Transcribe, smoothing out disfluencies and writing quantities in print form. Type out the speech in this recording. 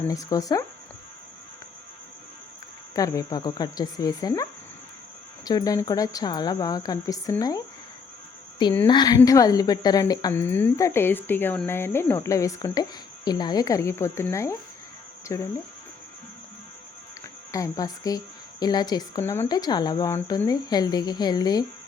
Garnish కోసం కరివేపాకు cut చేసి వేసాను. చూడ్డానికి కూడా చాలా బాగా కనిపిస్తున్నాయి. తిన్నారంటే వదిలిపెట్టారండి, అంత టేస్టీగా ఉన్నాయండి. నోట్లో వేసుకుంటే ఇలాగే కరిగిపోతున్నాయి. చూడండి, టైంపాస్కి ఇలా చేసుకున్నామంటే చాలా బాగుంటుంది. హెల్దీకి హెల్దీ.